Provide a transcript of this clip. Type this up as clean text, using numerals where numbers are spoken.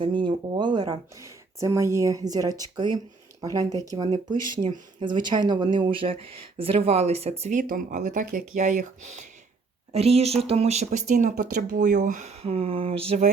Замінів Уоллера. Це мої зірочки. Погляньте, які вони пишні. Звичайно, вони вже зривалися цвітом, але так як я їх ріжу, тому що постійно потребую живе.